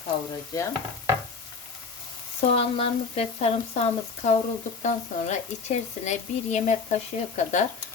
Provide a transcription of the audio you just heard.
Kavuracağım. Soğanlarımız ve sarımsağımız kavrulduktan sonra içerisine bir yemek kaşığı kadar